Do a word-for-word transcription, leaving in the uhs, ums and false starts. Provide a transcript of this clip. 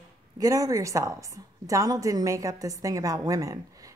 Get over yourselves. Donald didn't make up this thing about women.